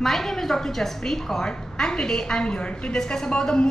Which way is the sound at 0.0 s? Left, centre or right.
Centre.